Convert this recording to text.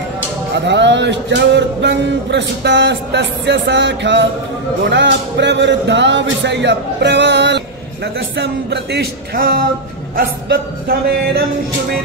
अधाश्च ऊर्ध्वं प्रसृतास्तस्य शाखा गुणा प्रवृद्धा विषय प्रवाल न च सम्प्रतिष्ठा अस्वत्थमेनं।